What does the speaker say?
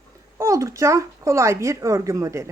Oldukça kolay bir örgü modeli.